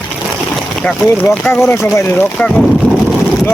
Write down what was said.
ঠাকুর রক্ষা করো সবাই, রক্ষা করো।